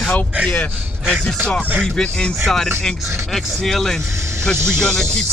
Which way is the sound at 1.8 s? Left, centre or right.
Centre.